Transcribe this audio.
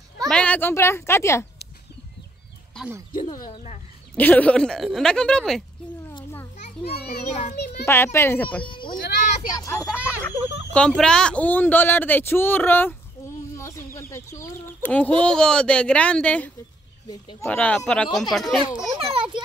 Vayan a comprar, Katia. Yo no veo nada. Yo no veo nada. ¿Anda a comprar, pues? Yo no veo nada. Yo no veo nada. Para, espérense, pues. Gracias. Compra $1 de churro. Unos 50 churros. Un jugo de grande. Para compartir.